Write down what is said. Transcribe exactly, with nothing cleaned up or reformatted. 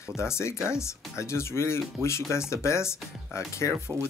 Well, that's it, guys. I just really wish you guys the best. Uh, careful with